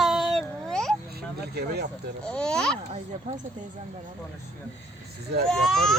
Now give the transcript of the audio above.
Şimdilik eve yaptı herhalde. Ha, ay yaparsa teyzem ben alırım. Size yapar ya.